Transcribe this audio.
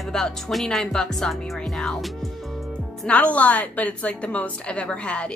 I have about 29 bucks on me right now. It's not a lot, but it's like the most I've ever had.